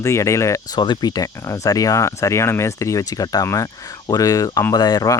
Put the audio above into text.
இடையில சொதப்பிட்டேன். சரியான மேஸ்திரியை வச்சு கட்டாமல் ஒரு 50,000 ரூபா.